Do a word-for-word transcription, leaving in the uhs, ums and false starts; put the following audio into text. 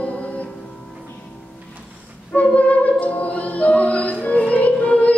O Lord, we